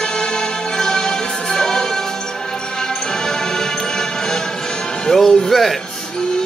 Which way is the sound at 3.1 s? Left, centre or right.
Centre.